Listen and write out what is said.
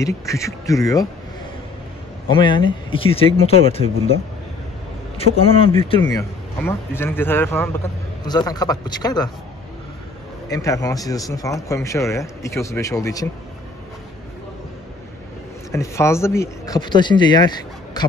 Yeri küçük duruyor. Ama yani 2 litrelik motor var tabii bunda. Çok aman aman büyük durmuyor. Ama üzerindeki detaylara falan bakın. Bu zaten kabak bu çıkar da. M Performans yazısını falan koymuşlar oraya. 2.35 olduğu için. Hani fazla bir kaput açınca yer.